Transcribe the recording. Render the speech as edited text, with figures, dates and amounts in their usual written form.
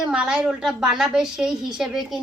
মালাই রোলটা বানাবে সেই হিসেবে।